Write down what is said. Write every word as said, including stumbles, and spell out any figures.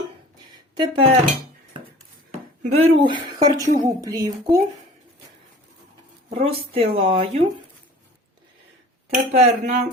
Тепер беру харчову плівку, розстилаю. Тепер на